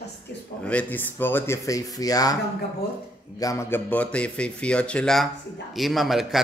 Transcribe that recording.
ותספורת יפהפייה. גם גבות. גם הגבות היפהפיות שלה. אימא מלכת.